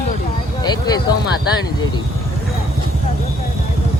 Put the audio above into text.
2100માં ત્રણ જેડી.